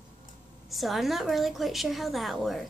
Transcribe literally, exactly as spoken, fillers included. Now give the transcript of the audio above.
So I'm not really quite sure how that works.